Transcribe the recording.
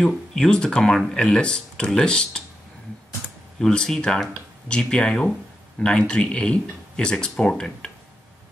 You use the command ls to list, you will see that GPIO 938 is exported.